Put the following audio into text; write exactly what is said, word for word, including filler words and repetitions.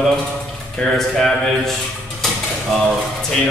Carrots, cabbage, uh, potato.